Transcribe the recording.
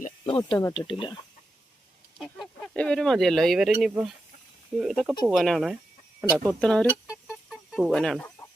മുട്ട നട്ടിട്ടില്ല. ഇവർ മതിയല്ലോ. ഇവരിനിപ്പോൾ ഇതൊക്കെ പൂവനാണ് കണ്ടോ, കൊത്തണവർ പൂവനാണ്.